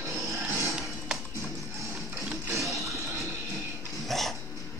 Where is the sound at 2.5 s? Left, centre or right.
Right.